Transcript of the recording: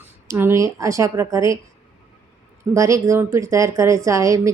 आणि अशा प्रकारे बारीक दळून पीठ तयार करायचं आहे. मी.